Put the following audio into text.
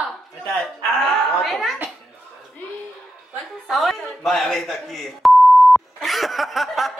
Ahí está. ¡Ah! Mira. Vaya, ve, está aquí.